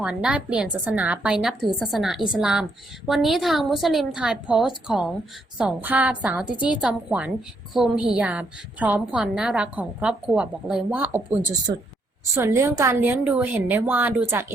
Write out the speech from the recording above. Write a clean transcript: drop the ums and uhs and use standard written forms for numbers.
ขวัญได้เปลี่ยนศาสนาไปนับถือศาสนาอิสลาม วันนี้ทางมุสลิมไทยโพสต์ของสองภาพสาวจีจี้จอมขวัญคลุมฮิญาบ พร้อมความน่ารักของครอบครัวบอกเลยว่าอบอุ่นสุดๆ ส่วนเรื่องการเลี้ยงดูเห็นได้ว่าดูจาก